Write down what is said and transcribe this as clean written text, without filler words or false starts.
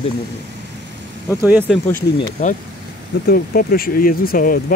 Mówię. No to jestem, poślij mnie, tak? No to poproś Jezusa o dwa.